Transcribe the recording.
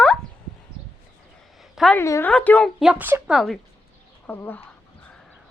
Terliği atıyorum, yapışık kalıyor. Allah.